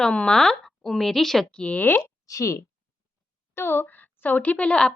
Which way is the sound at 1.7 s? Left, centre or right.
Left.